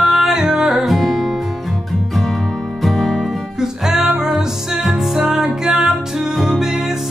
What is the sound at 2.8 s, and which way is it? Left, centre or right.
Music, centre.